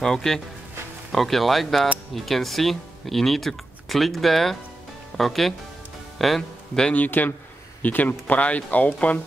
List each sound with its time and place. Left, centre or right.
0.0 s speech: centre
6.1 s music: centre
7.1 s speech: left